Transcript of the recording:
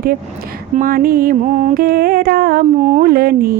રે. માની મોંઘેરા મૂલની.